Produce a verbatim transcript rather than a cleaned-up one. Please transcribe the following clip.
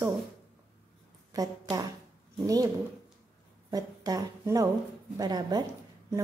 સો વત્તા નેવું વત્તા નવ બરાબર.